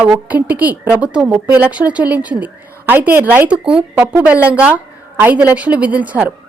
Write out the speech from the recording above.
ఒక్కింటికి ప్రభుత్వం 30 లక్షలు చెల్లించింది. అయితే రైతుకు పప్పు బెల్లంగా 5 లక్షలు విధించారు.